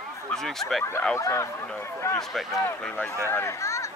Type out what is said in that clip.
Did you expect the outcome? You know, did you expect them to play like that? How they?